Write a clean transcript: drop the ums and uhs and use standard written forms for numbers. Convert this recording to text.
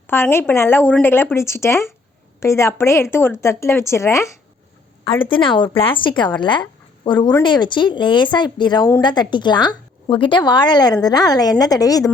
பாருங்கள், இப்போ நல்லா உருண்டைகளாக பிடிச்சிட்டேன். இப்போ இதை அப்படியே எடுத்து ஒரு தட்டில் வச்சிடுறேன். அடுத்து நான் ஒரு பிளாஸ்டிக் கவரில் ஒரு உருண்டையை வச்சு லேசாக இப்படி ரவுண்டாக தட்டிக்கலாம். உங்கள்கிட்ட வாழலை இருந்ததுன்னா அதில் எண்ணெய் தடவி இது.